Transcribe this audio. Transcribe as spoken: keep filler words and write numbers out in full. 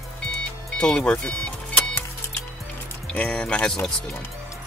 Totally worth it. And my hazard light's still on.